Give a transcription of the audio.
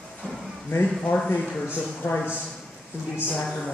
Made partakers of Christ through these sacraments.